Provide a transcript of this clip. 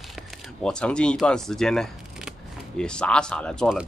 我曾经一段时间呢，也傻傻的做了。